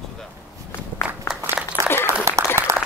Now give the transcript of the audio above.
Сюда.